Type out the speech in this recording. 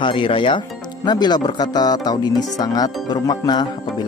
Hari Raya, Nabila berkata tahun ini sangat bermakna apabila